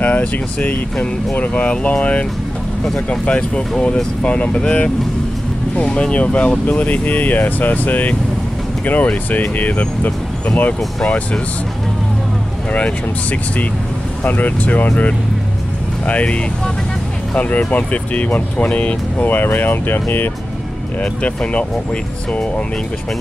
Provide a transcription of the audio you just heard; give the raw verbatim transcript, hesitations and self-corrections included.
Uh, as you can see, you can order via Line, contact on Facebook, or there's the phone number there. Full menu availability here. Yeah, so see, you can already see here the, the, the local prices. They range from sixty, one hundred, two hundred, eighty, one hundred, one fifty, one twenty, all the way around down here. Yeah, definitely not what we saw on the English menu.